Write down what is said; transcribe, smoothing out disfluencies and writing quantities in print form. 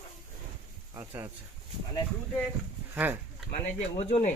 আচ্ছা আচ্ছা। মানে দুধের হ্যাঁ। মানে যে ওজনে।